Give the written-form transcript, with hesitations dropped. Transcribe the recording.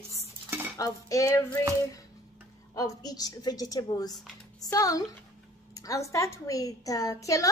Of each vegetables. So I'll start with kale.